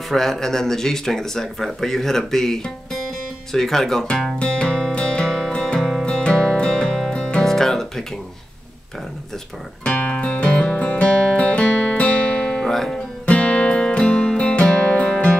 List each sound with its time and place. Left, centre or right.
0.1 s speech: centre
4.4 s music: centre
7.4 s guitar: centre
10.1 s music: left
13.3 s music: left